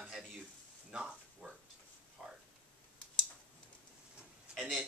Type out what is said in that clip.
Have you not worked hard? And then